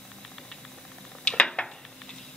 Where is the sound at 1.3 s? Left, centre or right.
Left.